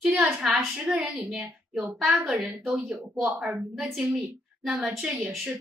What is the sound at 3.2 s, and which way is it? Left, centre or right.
A woman's voice, right.